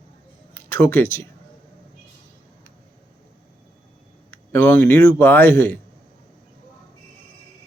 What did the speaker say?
ঠকেছে এবং নিরুপায় হয়ে।